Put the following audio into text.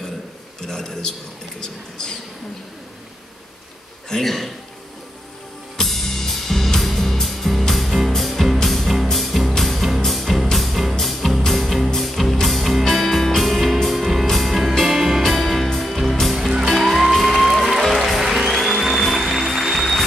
Got it, but I did as well. It goes like this. Hang on.